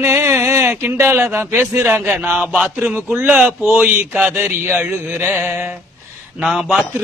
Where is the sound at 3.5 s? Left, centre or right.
Right.